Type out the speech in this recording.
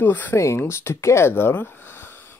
Two things together.